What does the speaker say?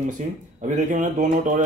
Machine. अभी देखिए मैंने दो नोट और।